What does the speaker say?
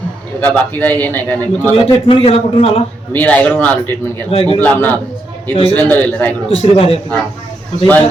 का बाकी काही हे नाही, काय नाही. मग तुम्ही ट्रीटमेंट घ्यायला कुठून आला? मी रायगडवरून आलो ट्रीटमेंट घ्यायला. खूप लांब आलो. हे दुसऱ्यांदा गेलं रायगडवरून. दुसरी बारी आपली. हा. आता पण.